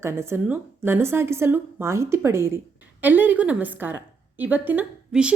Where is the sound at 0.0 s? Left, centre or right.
Right.